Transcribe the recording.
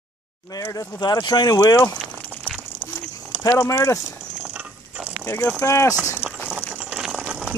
Meredith without a training wheel. Pedal, Meredith. Gotta go fast.